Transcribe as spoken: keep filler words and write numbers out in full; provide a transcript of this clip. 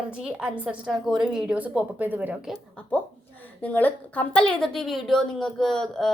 Energy അനുസരിച്ചിട്ടാണ് ഓരോ videos popup ചെയ്ത് വരിക. ഓക്കെ, അപ്പോൾ നിങ്ങൾ കമ്പൽ ചെയ്തിട്ട് ഈ വീഡിയോ നിങ്ങൾക്ക്.